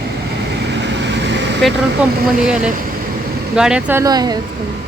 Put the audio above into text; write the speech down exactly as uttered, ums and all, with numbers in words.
Petrol पंपमध्ये गेले, गाड्या चालू आहेत.